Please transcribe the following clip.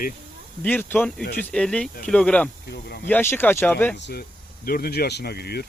1 ton 350 kilogram. Kilogram. Yaşı kaç abi? Canlısı 4. yaşına giriyor.